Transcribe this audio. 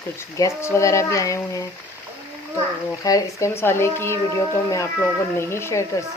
कुछ गेस्ट्स वगैरह भी आए हुए हैं। तो खैर इसके मसाले की वीडियो तो मैं आप लोगों को नहीं शेयर कर।